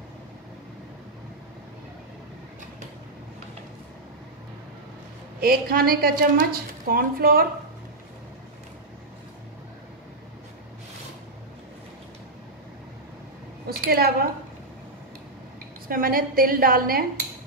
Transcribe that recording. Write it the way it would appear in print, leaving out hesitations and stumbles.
1 खाने का चम्मच कॉर्नफ्लोर, उसके अलावा इसमें मैंने तिल डालने हैं।